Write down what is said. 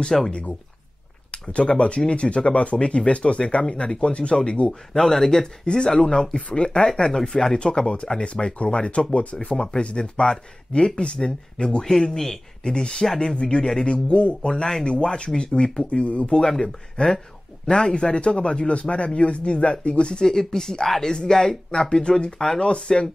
Usay wi de go? Wi tɔk bɔt yuniti, wi tɔk bɔt fɔ mek investors dɛn kam na di kɔntri, usay wi de go? Naw una de gɛt, yu si Salon naw, if rayt naw, if a de tɔk bɔt Ernest Bai Koroma, a de tɔk bɔt di fɔma prɛsidɛnt bad, di APC dɛn, dɛn go el mi. Dɛn de shia dɛn vidio de, dɛn de go ɔnlayn, de wach wi program dɛn. Naw, if a de tɔk bɔt Julius Maada Bio, dis, dat, yu go si se APC, dis gay na patriotic, a nɔ sɛn